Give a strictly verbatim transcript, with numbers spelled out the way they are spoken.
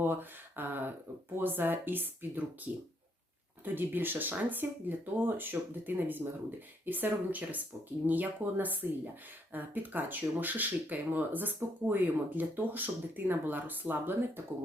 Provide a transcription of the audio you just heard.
е, поза із-під руки. Тоді більше шансів для того, щоб дитина візьме груди. І все робимо через спокій, ніякого насилля. Е, Підкачуємо, шишикаємо, заспокоюємо для того, щоб дитина була розслаблена в такому.